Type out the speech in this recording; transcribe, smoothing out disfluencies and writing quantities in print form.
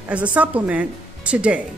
as a supplement today.